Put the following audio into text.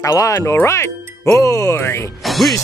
Katawan, alright? Hoy! Buwis.